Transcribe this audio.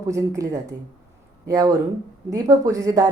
पूजन केले जाते. यावरून दीपपूजेचे.